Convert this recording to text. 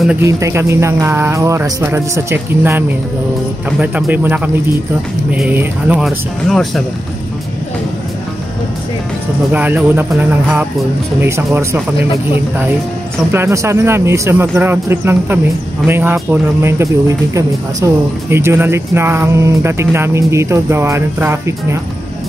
Naghihintay kami ng oras para doon sa check-in namin. So, tambay-tambay muna kami dito. May anong oras? Anong oras na ba? So, mag-aalauna pa lang ng hapon. So, may isang oras pa kami maghihintay. So, ang plano sana namin is mag round trip lang kami. Mamayang hapon or mamayang gabi uwi din kami. Kaso, medyo na late na ang dating namin dito. Gawa ng traffic nga.